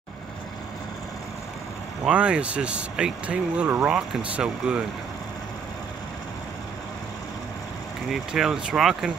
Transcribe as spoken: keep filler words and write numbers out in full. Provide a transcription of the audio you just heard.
Why is this eighteen wheeler rocking so good? Can you tell it's rocking?